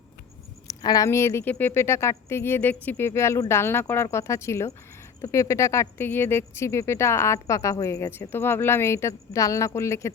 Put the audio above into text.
আর আমি এদিকে পেঁপেটা কাটতে গিয়ে দেখছি পেঁপে আলুর ডালনা করার কথা ছিল, তো পেঁপেটা কাটতে গিয়ে দেখছি পেঁপেটা আধ পাকা হয়ে গেছে। তো ভাবলাম এইটা ডালনা করলে খেতে।